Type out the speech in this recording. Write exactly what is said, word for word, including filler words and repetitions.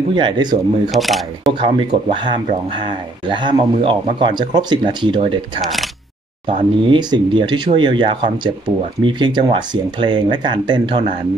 ผู้ใหญ่ได้สวมมือเข้าไป พวกเขามีกฎว่าห้ามร้องไห้ และห้ามเอามือออกมาก่อนจะครบ สิบ นาทีโดยเด็ดขาด ตอนนี้สิ่งเดียวที่ช่วยเยียวยาความเจ็บปวดมีเพียงจังหวะเสียงเพลงและการเต้นเท่านั้น